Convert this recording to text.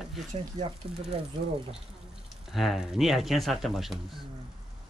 Geçenki yaptığımda biraz zor oldu. He, niye erken saatten başladınız?